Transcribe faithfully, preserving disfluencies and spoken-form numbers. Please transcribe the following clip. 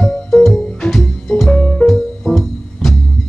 (no speech)